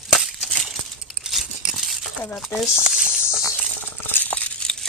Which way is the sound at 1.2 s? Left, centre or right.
Centre.